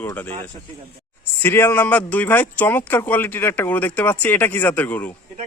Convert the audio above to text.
গরুটা দেখে আসেন। সিরিয়াল নাম্বার 2 ভাই, চমৎকার কোয়ালিটির একটা গরু দেখতে পাচ্ছি। এটা কি জাতের গরু? এটা।